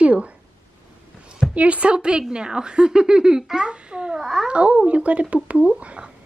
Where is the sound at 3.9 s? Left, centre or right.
Right.